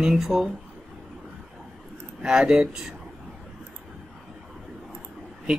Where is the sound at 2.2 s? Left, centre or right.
Centre.